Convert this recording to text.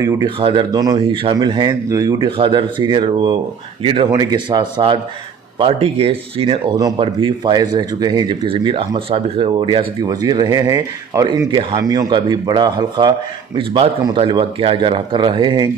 UT खादर दोनों ही शामिल हैं। UT Khader senior leader होने के साथ साथ पार्टी के सीनियर ओहदों पर भी फायज़ रह चुके हैं, जबकि ज़मीर अहमद साबिक़ रियासती वज़ीर रहे हैं और इनके हामियों का भी बड़ा हल्का इस बात का मुतालबा किया जा रहा कर रहे हैं।